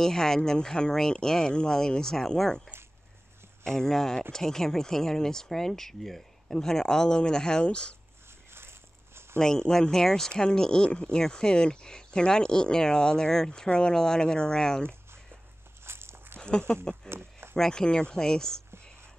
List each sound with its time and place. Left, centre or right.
0.0 s speech: centre
8.5 s a sound: right
9.4 s speech: centre
15.8 s walk: right
16.3 s speech: centre
17.1 s a sound: right
17.6 s speech: centre